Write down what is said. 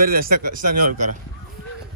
り台下にあるから。